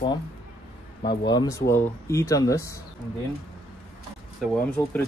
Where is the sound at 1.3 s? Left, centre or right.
Centre.